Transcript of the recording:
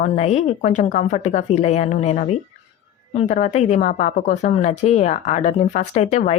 బాగున్నాయి, కొంచెం కంఫర్ట్గా ఫీల్ అయ్యాను నేను అవి. తర్వాత ఇది మా పాప కోసం నచ్చి ఆర్డర్. నేను ఫస్ట్ అయితే వైట్.